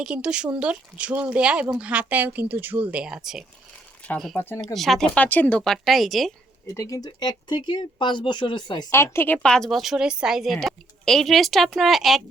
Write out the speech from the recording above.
কিন্তু সুন্দর ঝুল দেয়া এবং হাতায়ও কিন্তু ঝুল দেয়া আছে। সাথে পাচ্ছেন একটা সাথে পাচ্ছেন দোপাট্টা, এই যে। এটা কিন্তু 1 থেকে 5 বছরের সাইজ। 1 থেকে 5 বছরের সাইজ এটা। এই ড্রেসটা আপনারা 1